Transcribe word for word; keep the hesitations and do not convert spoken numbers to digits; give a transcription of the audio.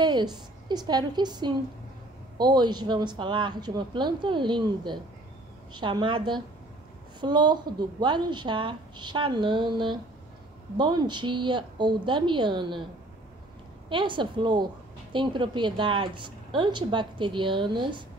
Espero que sim. Hoje vamos falar de uma planta linda chamada Flor do Guarujá, Xanana, Bom Dia ou Damiana. Essa flor tem propriedades antibacterianas.